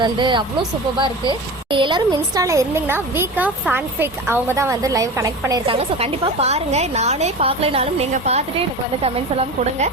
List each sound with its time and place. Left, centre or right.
0.0 s speech: centre